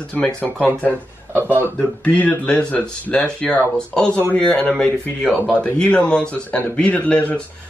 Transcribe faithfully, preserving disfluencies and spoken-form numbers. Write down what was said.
To make some content about the beaded lizards. Last year I was also here and I made a video about the Gila monsters and the beaded lizards.